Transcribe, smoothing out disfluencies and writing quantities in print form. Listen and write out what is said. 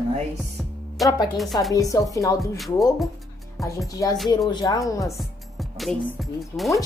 Nice. Tropa, quem não sabe, esse é o final do jogo. A gente já zerou já umas 3 vezes. Um monte.